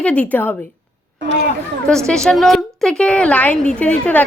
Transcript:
দিতে হবে। তো স্টেশন রোড থেকে লাইন দিতে দিতে।